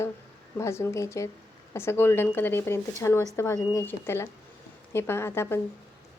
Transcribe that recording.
भाजून घ्यायचे आहेत. असं गोल्डन कलर येईपर्यंत छान मस्त भाजून घ्यायचे आहेत त्याला. हे पहा, आता आपण.